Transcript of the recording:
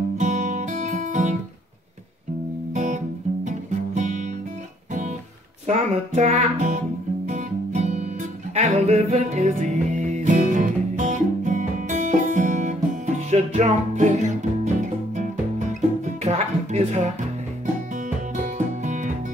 Summertime and living is easy. Fish are jumping, the cotton is high.